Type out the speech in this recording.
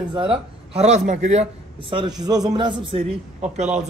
هەزارە هەڕازمان کردیە سعرێکی زۆر زۆر مناسب. سەیری ئەو پێڵاو.